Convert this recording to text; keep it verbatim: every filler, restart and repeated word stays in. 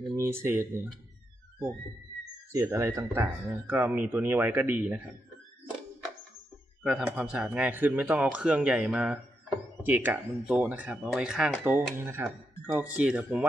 มีเศษเนี่ย พวก เศษอะไรต่างๆเนี่ยก็มีตัวนี้ไว้ก็ดีนะครับ ก็ทำความสะอาดง่ายขึ้นไม่ต้องเอาเครื่องใหญ่มา เกะกะบนโต๊ะนะครับ เอาไว้ข้างโต๊ะนี้นะครับ ก็โอเคแต่ผมว่า